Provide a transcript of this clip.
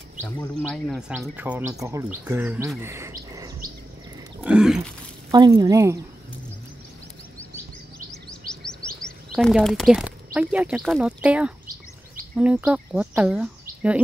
Chả mua lúc máy nó sang lúc cho nó có lửa cơ. Con em nhỏ nè. Con giò đi tiền. Ôi giờ chả có lọt teo. Nó có của tờ. Rồi.